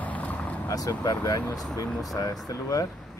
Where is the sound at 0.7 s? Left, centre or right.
Left.